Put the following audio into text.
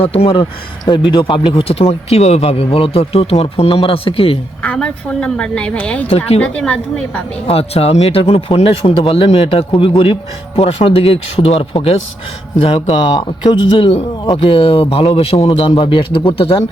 তোমার video public হচ্ছে, তোমাকে কিভাবে পাবে বলো তো একটু? তোমার ফোন নাম্বার আছে কি? আমার ফোন নাম্বার নাই ভাইয়া, এই যে তাহলে আপনাদের মাধ্যমেই পাবে। আচ্ছা, মেয়েটার কোনো ফোন নেই, শুনতে পারলেন মেয়েটা খুবই গরিব, পড়াশোনার দিকে শুধু আর ফোকাস। যাই হোক, কেউ যদি ওকে ভালোবেসে অনুদান বা বিয়ের সাথে করতে চান।